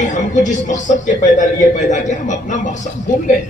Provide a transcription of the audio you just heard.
हमको जिस मकसद के पैदा लिए पैदा किया, हम अपना मकसद भूल गए।